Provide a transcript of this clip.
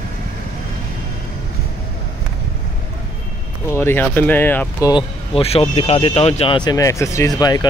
और यहाँ पे मैं आपको वो शॉप दिखा देता हूँ जहाँ से मैं एक्सेसरीज़ बाय कर।